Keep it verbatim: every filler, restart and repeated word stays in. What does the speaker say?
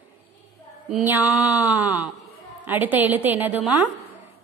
ஞா. அடுத்த எழுத்து என்னதுமா?